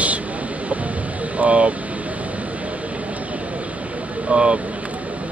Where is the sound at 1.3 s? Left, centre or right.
Right.